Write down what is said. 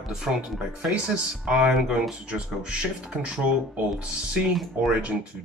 The front and back faces, I'm going to just go Shift, Control, Alt, C, origin to